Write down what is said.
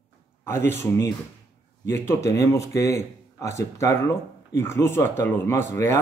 Ha desunido. Y esto tenemos que aceptarlo, incluso hasta los más reacios.